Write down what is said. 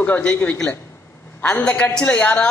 ஜெயிக்க வைக்கல. அந்த கட்சியில யாராவது.